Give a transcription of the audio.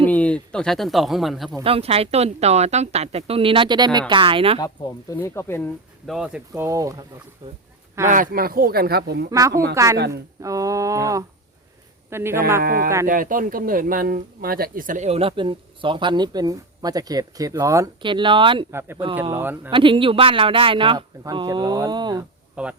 มีต้องใช้ต้นต่อของมันครับผม ต้องใช้ต้นต่อต้องตัดจากต้นนี้เนาะจะได้ไม่กายเนาะ ครับผมตัวนี้ก็เป็นดอเซตโกครับดอเซตโก ค่ะ มาคู่กันครับผม มาคู่กันอ๋อ ครับ ต้นนี้ก็มาคู่กัน แต่ต้นกำเนิดมันมาจากอิสราเอลนะเป็น2,000นี้เป็นมาจากเขตร้อน เขตร้อน ครับแอปเปิลเขตร้อนนะ มันถึงอยู่บ้านเราได้เนาะ ครับเป็นพันธุ์เขตร้อน อ๋อ ครับประวัติ